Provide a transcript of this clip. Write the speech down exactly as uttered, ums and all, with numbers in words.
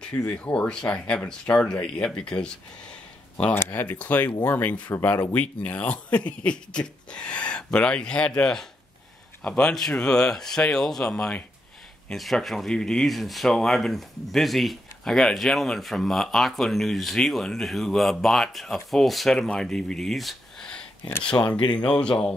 To the horse. I haven't started that yet because, well, I've had the clay warming for about a week now. But I had uh, a bunch of uh, sales on my instructional D V Ds, and so I've been busy. I got a gentleman from uh, Auckland, New Zealand, who uh, bought a full set of my D V Ds, and so I'm getting those all